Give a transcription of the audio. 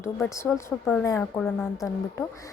But ಸ್ವಲ್ಪ ಸ್ವಲ್ಪನೇ ಹಾಕ್ಕೊಳ್ಳೋಣ ಅಂತ ಅಂದ್ಬಿಟ್ಟು.